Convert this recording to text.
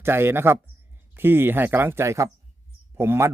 ใจนะครับ ที่ให้กำลังใจครับ ผมมา